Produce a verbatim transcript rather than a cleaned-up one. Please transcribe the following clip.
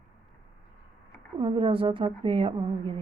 Buna biraz daha takviye yapmamız gerekiyor.